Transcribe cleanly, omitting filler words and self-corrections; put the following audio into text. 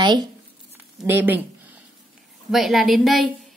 D bình. Vậy là đến đây.